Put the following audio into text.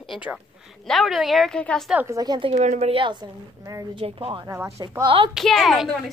Intro. Now we're doing Erika Costell because I can't think of anybody else, and I'm married to Jake Paul, and I watch Jake Paul. Okay. And I'm the one who